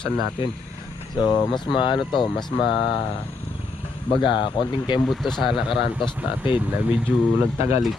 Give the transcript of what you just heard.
Natin. So, mas maano to, mas baga, konting kembot to sa nakaraang toss natin na medyo nagtagal.